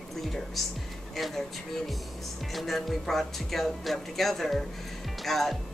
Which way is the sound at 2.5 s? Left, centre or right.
Centre.